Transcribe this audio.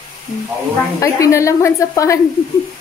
Ay, pinalaman sa pan.